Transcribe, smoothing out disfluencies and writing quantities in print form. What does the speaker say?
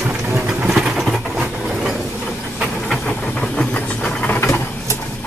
(no speech)